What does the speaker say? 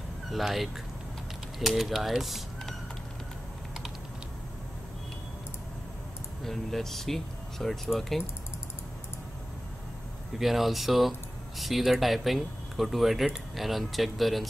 like hey guys, and let's see. So it's working. You can also see the typing. Go to edit and uncheck the run.